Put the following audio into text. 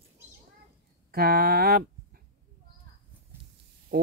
ครับ โอ